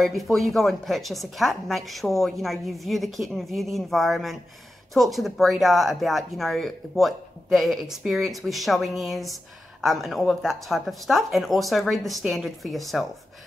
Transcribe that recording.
Before you go and purchase a cat, make sure, you know, you view the kitten, view the environment, talk to the breeder about, you know, what their experience with showing is, and all of that type of stuff. And also read the standard for yourself.